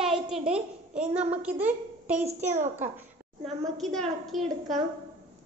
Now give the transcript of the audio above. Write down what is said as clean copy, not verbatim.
ആയിട്ടുണ്ട്. ഇനി നമുക്കിത് ടേസ്റ്റ് ചെയ്ത് നോക്കാം. നമുക്കിത് ഇളക്കിയെടുക്കാം.